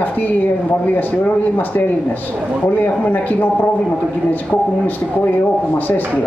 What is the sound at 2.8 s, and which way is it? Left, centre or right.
Speech, left.